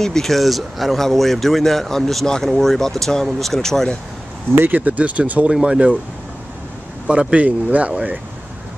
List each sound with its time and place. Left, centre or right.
0.0 s a man's voice: centre
4.6 s speech: right
5.5 s speech: centre
7.1 s speech: right